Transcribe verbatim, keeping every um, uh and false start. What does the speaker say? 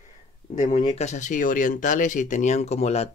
De muñecas así orientales y tenían como la